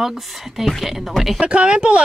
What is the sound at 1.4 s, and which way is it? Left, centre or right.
Speech, right.